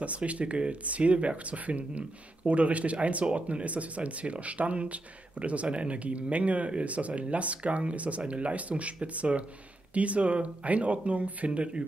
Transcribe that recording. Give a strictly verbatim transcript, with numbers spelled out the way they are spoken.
Das richtige Zählwerk zu finden oder richtig einzuordnen, ist das jetzt ein Zählerstand oder ist das eine Energiemenge, ist das ein Lastgang, ist das eine Leistungsspitze? Diese Einordnung findet über